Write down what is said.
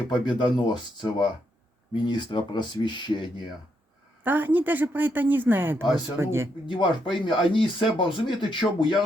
Победоносцева, министра просвещения. Да они даже про это не знают, господи. Ася, Ну, не важно, пойми, они себе, розумієте, чому? Я